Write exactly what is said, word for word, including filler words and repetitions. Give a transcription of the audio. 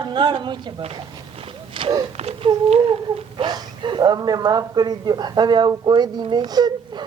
નળ મૂકી બાપા. અમને માફ કરી દો, હવે આવું કોઈ દી નહીં કરે.